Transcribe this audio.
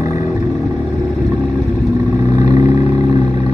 (no speech)